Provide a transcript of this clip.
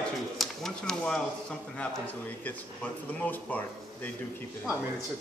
Once in a while, something happens and it gets, but for the most part, they do keep it in. Well, I mean, it's